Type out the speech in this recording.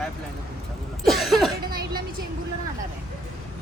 काय प्लॅन आहे तुमचा, बोला. सॅटर्डे नाईटला मी चेंबूरला राहणार आहे.